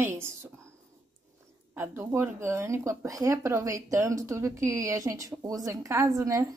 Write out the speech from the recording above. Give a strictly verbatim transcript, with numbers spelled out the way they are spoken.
É isso. Adubo orgânico, reaproveitando tudo que a gente usa em casa, né?